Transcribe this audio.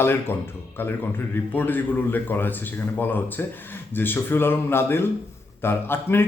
কালের কণ্ঠের রিপোর্টে যেগুলো উল্লেখ করা হয়েছে সেখানে বলা হচ্ছে যে শফিউল আলম নাদেল তার 8 মিনিট।